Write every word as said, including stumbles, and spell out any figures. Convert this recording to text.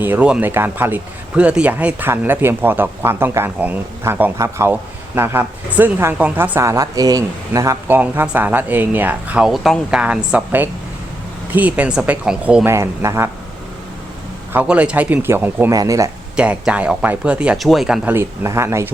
ร่วมในการผลิตเพื่อที่จะให้ทันและเพียงพอต่อความต้องการของทางกองทัพเขานะครับ ซึ่งทางกองทัพสหรัฐเองนะครับ กองทัพสหรัฐเองเนี่ยเขาต้องการสเปค ที่เป็นสเปคของโคแมนนะครับ เขาก็เลยใช้พิมพ์เขียวของโคแมนนี่แหละแจกจ่ายออกไปเพื่อที่จะช่วยกันผลิตนะฮะใน